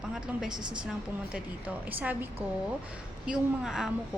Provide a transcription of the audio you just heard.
Pangatlong beses na silang pumunta dito. Eh sabi ko, yung mga amo ko,